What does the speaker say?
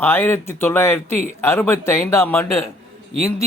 1965ஆம் ஆண்டு இந்திய.